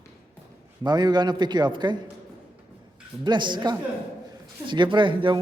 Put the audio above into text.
Mami, we're gonna pick you up, okay? Bless ka. Sige, pre. Diyan.